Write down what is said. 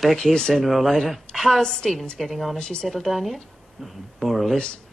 Back here sooner or later. How's Stevens getting on? Has she settled down yet? More or less.